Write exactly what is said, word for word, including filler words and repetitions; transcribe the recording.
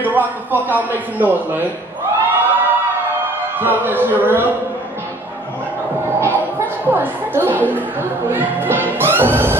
To rock the fuck out, make some noise, man. Drop that shit real. Fresh boy, stupid.